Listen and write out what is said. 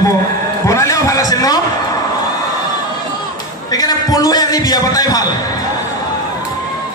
বনালেও ভাল আছিল ন? সেইকাৰণে পলুৱাই আনি বিয়া পতাই ভাল।